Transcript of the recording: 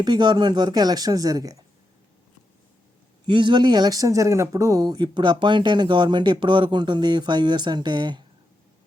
AP government వరకు elections జరిగాయి. Usually election జరిగినప్పుడు ఇప్పుడు అపాయింట్ అయిన గవర్నమెంట్ ఎప్పటి వరకు ఉంటుంది? 5 ఇయర్స్ అంటే.